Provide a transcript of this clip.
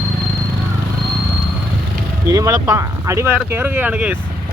ഇനി നമ്മൾ അടിവയർ കയറുകയാണ് കേസ്.